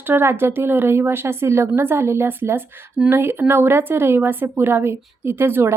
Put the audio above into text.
राज्यातील रहिवाशाशी लग्न झालेले असल्यास नवऱ्याचे रहिवासी पुरावे इथे जोडायचे.